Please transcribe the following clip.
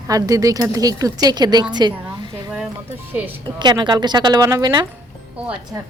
আর দিদি এখান থেকে একটু চেখে দেখছে। রং চা এবারের মতো শেষ। কেন, কালকে সকালে বানাবে না? ও আচ্ছা।